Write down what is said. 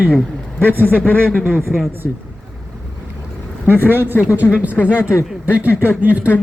Бо це заборонено у Франції. У Франції, я хочу вам сказати, декілька днів тому.